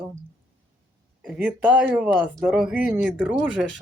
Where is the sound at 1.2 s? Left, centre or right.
Centre.